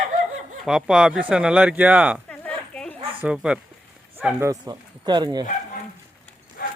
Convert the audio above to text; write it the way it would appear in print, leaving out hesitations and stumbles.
பாப்பா அபிஷா நல்லா இருக்கியா? சூப்பர், சந்தோஷம். உட்காருங்க.